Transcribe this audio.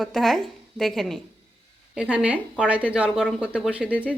করতে হয় দেখে নিই। এখানে কড়াইতে জল গরম করতে বসিয়ে দিয়েছি।